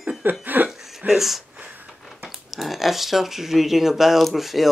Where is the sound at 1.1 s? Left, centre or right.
Centre.